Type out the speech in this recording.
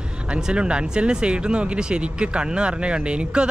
അൻസലുണ്ട്. അൻസലിന് സൈഡിൽ നോക്കിയിട്ട് ശരിക്കും കണ്ണ് നിറഞ്ഞ കണ്ട്. എനിക്കത്.